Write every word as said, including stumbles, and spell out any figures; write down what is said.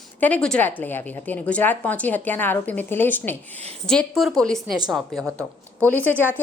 તેને ગુજરાત લઈ આવી હતી અને ગુજરાત પહોંચી હત્યાના આરોપી મિથિલેશને જેતપુર પોલીસને સોંપ્યો હતો. પોલીસે જ્યાંથી